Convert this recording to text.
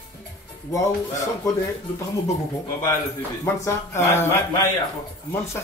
Waaw, Sonko de, lu tax ma bëgg ko. Ma bàyyi la fi bi. Man sax. Maa ngi yàqu. Man sax.